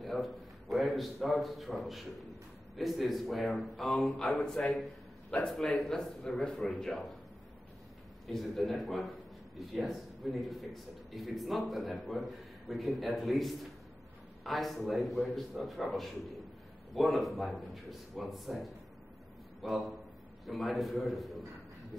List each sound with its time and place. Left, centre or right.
0.0 s a man's voice: centre
8.3 s a man's voice: centre